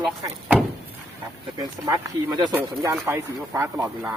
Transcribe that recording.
ล็อกให้ ครับจะเป็น smart key มันจะส่งสัญญาณไฟสีฟ้าตลอดเวลา